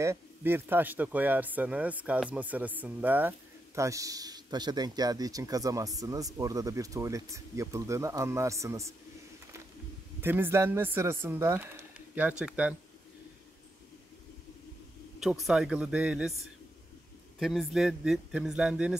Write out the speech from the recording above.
Bir taş da koyarsanız kazma sırasında taşa denk geldiği için kazamazsınız. Orada da bir tuvalet yapıldığını anlarsınız. Temizlenme sırasında gerçekten çok saygılı değiliz. Temizlendiğiniz